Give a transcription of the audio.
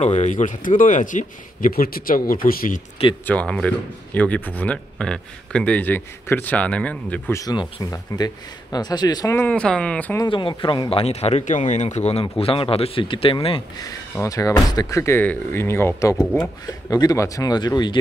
이걸 다 뜯어야지 이게 볼트 자국을 볼 수 있겠죠, 아무래도 여기 부분을. 예. 근데 이제 그렇지 않으면 이제 볼 수는 없습니다. 근데 사실 성능상 성능 점검표랑 많이 다를 경우에는 그거는 보상을 받을 수 있기 때문에 제가 봤을 때 크게 의미가 없다고 보고, 여기도 마찬가지로 이게.